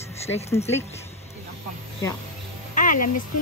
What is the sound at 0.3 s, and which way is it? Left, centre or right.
Speech, centre.